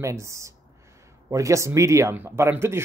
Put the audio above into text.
Men's. Or I guess medium, but I'm pretty